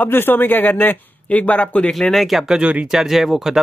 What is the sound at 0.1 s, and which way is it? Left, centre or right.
Speech, left.